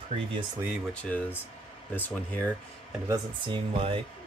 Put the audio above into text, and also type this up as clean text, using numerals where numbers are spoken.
Previously, which is this one here, and it doesn't seem like